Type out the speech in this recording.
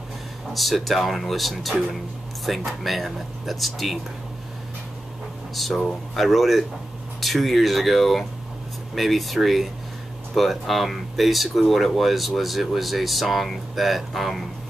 Sit down and listen to and think, man, that's deep. So I wrote it 2 years ago, maybe 3, but basically what it was was it was a song that